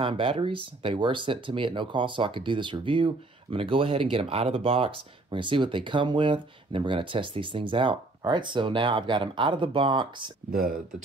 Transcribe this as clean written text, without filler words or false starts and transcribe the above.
Batteries. They were sent to me at no cost so I could do this review. I'm gonna go ahead and get them out of the box. We're gonna see what they come with, and then we're gonna test these things out. All right, so now I've got them out of the box. The